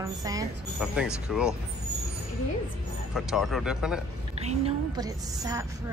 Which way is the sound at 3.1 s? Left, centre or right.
Centre.